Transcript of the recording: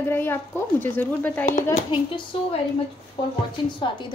लग रहा है आपको, मुझे ज़रूर बताइएगा। Thank you so very much for watching Swati.